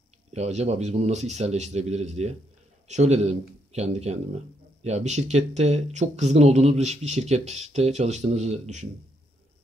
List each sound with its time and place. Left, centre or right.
0.3 s speech: right